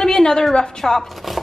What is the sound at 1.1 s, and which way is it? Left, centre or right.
Speech, centre.